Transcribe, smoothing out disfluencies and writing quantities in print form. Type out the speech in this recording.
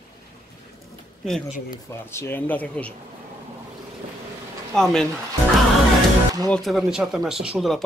E cosa vuoi farci? È andata così. Amen. Una volta verniciata e messa su dalla